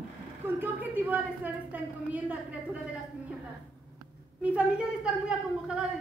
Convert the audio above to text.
¿Con qué objetivo ha de ser esta encomienda, criatura de las tinieblas? Mi familia ha de estar muy acongojada de